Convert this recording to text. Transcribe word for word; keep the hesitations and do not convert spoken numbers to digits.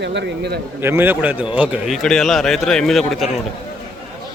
ಎಲ್ಲರೂ ಎಮ್ಮಿದ. ಎಮ್ಮಿದೆ ಕುಡಿಯೋದು. ಓಕೆ, ಈ ಕಡೆ ಎಲ್ಲ ರೈತರು ಎಮ್ಮಿದೆ ಕುಡಿತಾರೆ ನೋಡಿ.